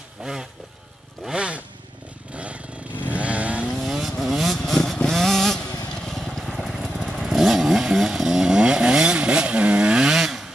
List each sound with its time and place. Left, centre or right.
0.2 s vehicle: centre
1.3 s motorcycle: right
3.1 s chainsaw: right
3.8 s vehicle: centre
6.8 s motorcycle: centre
7.2 s chainsaw: centre
10.0 s vehicle: centre